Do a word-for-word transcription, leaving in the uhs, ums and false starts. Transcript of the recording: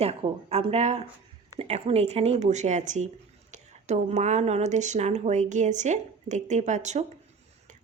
দেখো, আমরা এখন এখানেই বসে আছি। তো মা ননদের স্নান হয়ে গিয়েছে, দেখতেই পাচ্ছ।